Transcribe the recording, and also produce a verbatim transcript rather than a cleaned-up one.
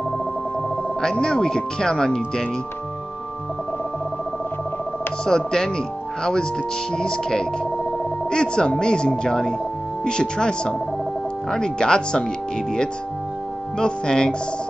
I knew we could count on you, Denny. So, Denny, how is the cheesecake? It's amazing, Johnny. You should try some. I already got some, you idiot. No thanks.